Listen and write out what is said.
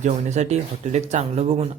जेवण्यासाठी हॉटेल एक चांगलं बघून.